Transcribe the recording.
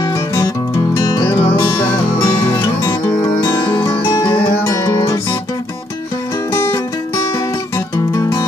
We're all violence.